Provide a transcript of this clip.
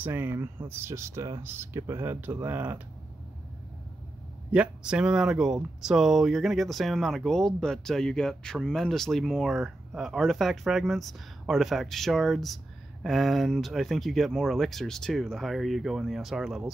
Same. Let's just skip ahead to that. Yeah, same amount of gold. So you're going to get the same amount of gold, but you get tremendously more artifact fragments, artifact shards, and I think you get more elixirs too, the higher you go in the SR levels.